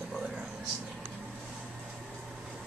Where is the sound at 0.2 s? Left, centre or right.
Centre.